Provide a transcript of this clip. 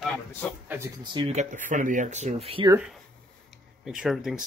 So as you can see, we got the front of the Xserve here. Make sure everything's